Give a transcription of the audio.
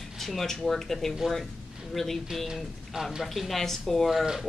Too much work that they weren't really being recognized for.